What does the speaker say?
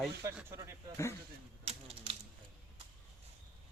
ওই পাশে ছোট।